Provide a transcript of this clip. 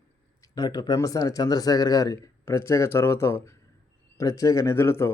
Doctor Pemmasani Chandrasekhar గారి ప్రత్యేక చొరవతో, ప్రత్యేక నిధులతో.